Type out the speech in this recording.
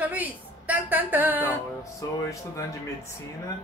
Luiz? Tan, tan, tan. Então, eu sou estudante de medicina.